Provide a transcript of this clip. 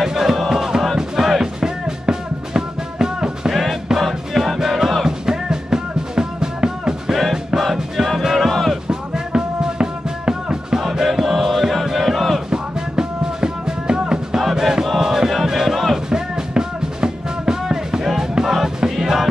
反対。原発やめろ。原発やめろ。安倍もやめろ。安倍もやめろ。